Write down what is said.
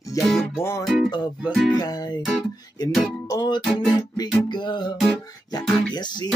Yeah, you're one of a kind. You're no ordinary girl. Yeah, I can see.